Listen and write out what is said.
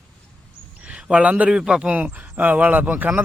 వాళ్ళందరివి పాపం వాళ్ళ కన్న.